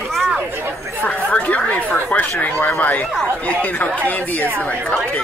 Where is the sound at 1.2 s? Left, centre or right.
Left.